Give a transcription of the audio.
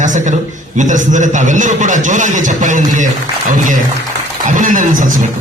ಶಾಸಕರು ವಿತರಿಸಿದರೆ ತಾವೆಲ್ಲರೂ ಕೂಡ ಜೋರಾಗಿ ಚಪ್ಪಾಳೆಯೊಂದಿಗೆ ಅವರಿಗೆ ಅಭಿನಂದನೆ ಸಲ್ಲಿಸಬೇಕು.